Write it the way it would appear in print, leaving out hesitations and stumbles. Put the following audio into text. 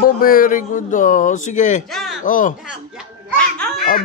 Oh, very good oh. Sige. Oh.